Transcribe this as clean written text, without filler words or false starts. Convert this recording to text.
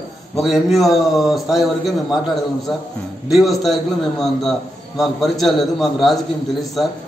ఒక ఎంఈఓ స్థాయి వరకే మేము మాట్లాడగలం సార్. DO స్థాయిలో మేము అంత మాకు పరిచయం లేదు, మాకు రాజకీయం తెలియదు సార్.